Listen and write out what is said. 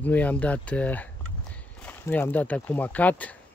Nu i-am dat acum cut.